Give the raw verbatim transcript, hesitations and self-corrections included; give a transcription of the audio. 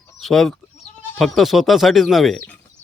स्व फक्त स्वतःसाठीच नव्हे.